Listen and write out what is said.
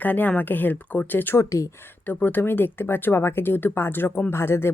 এখানে আমাকে হেল্প করছে ছোটি। তো প্রথমেই দেখতে পাচ্ছ বাবাকে যেহেতু 5 রকম ভাজা দেবো।